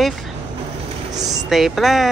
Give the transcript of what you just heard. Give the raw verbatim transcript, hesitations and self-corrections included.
Stay blessed.